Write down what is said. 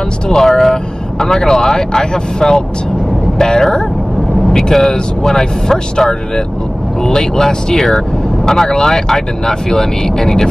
On Stelara, I'm not gonna lie, I have felt better because when I first started it late last year, I'm not gonna lie, I did not feel any different.